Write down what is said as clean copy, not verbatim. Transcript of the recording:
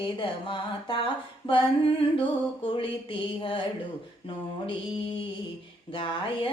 ಮಾತಾ ಬಂದು ಕುಳಿತಿಹಳು ನೋಡಿ. ಗಾಯ.